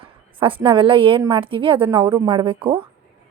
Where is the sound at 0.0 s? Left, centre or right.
Right.